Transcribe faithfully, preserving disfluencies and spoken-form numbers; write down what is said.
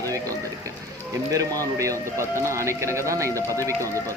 பதவிக்கு வந்திருக்கேன். எம்பெருமானுடைய வந்து பார்த்தோன்னா ஆணைக்கிணங்க தான் நான் இந்த பதவிக்கு வந்து.